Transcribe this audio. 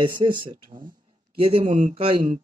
ऐसे सेट हों कि यदि हम उनका।